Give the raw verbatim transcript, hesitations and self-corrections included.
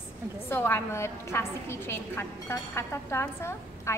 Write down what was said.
Okay. So I'm a classically trained Kathak, Kathak dancer. I